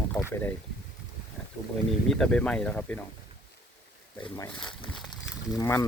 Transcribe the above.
เข้าไปได้ ทุกมื้อนี้มีแต่ใบไม้แล้วครับพี่น้อง ใบไม้ มีมัน